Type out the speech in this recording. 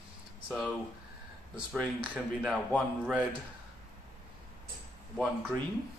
So the spring can be now one red, one green.